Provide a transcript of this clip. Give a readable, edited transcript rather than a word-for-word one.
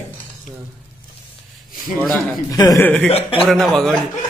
Corona भगाउने।